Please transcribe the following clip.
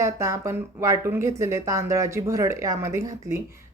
आता आपण वाटून घेतलेले तांदळाची भरड यामध्ये घातली.